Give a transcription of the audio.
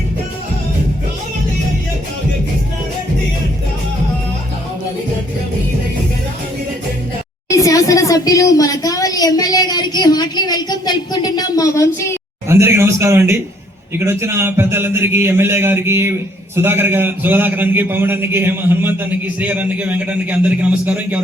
శాసనసభ్యులు మన కావలి ఎమ్మెల్యే గారికి హార్ట్లీ welcome తెలుపుకుంటున్నాం. మా వంశీ. అందరికీ నమస్కారం అండి. ఇక్కడ వచ్చిన పెద్దలందరికీ, ఎమ్మెల్యే గారికి, సుధాకరానికి, పవనానికి, హనుమంతానికి, శ్రీహరానికి, వెంకటానికి అందరికీ నమస్కారం. ఇంకెవరు?